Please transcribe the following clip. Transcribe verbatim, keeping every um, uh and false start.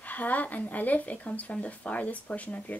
Ha and alif, it comes from the farthest portion of your